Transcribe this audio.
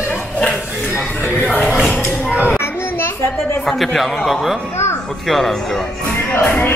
안 오네. 밖에 비 안 온다고요? 어떻게 알아, 은재가?